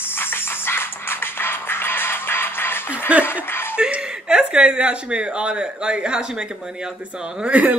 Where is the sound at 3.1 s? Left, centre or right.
Right.